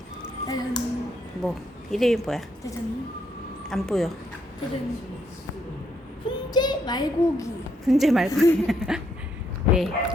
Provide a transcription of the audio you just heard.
짜잔. 뭐 이름이 뭐야? 짜잔. 안 보여. 짜잔. 훈제 말고기. 훈제 말고. 네.